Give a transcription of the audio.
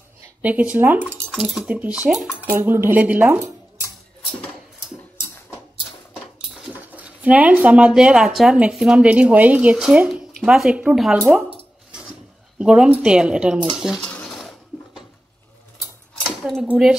রেখেছিলাম মিক্সিতে পিষে, তো ওইগুলো ঢেলে দিলাম। ফ্রেন্ডস, আমাদের আচার ম্যাক্সিমাম রেডি হয়েই গেছে, বাস একটু ঢালবো গরম তেল এটার মধ্যে। আমি গুড়ের।